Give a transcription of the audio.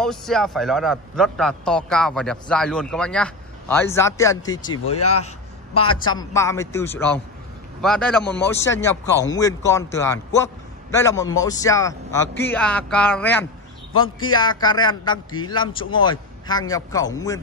Mẫu xe phải nói là rất là to cao và đẹp dai luôn các bác nhá. Đấy, giá tiền thì chỉ với 334 triệu đồng. Và đây là một mẫu xe nhập khẩu nguyên con từ Hàn Quốc. Đây là một mẫu xe Kia Carens. Vâng, Kia Carens đăng ký 5 chỗ ngồi, hàng nhập khẩu nguyên.